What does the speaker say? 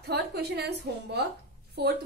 Third question as homework. Fourth